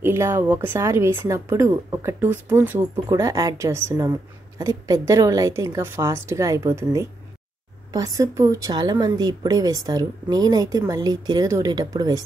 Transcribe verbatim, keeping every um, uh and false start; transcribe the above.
ఇలా ఒకసారి వేసినప్పుడు ఒక టూ స్పూన్స్ ఉప్పు కూడా యాడ్ చేస్తున్నాము. అదే పెద్ద రోల్ అయితే ఇంకా ఫాస్ట్గా అయిపోతుంది. పసుపు చాలామంది ఇప్పుడే వేస్తారు, నేనైతే మళ్ళీ తిరగదోడేటప్పుడు వేస్తాను.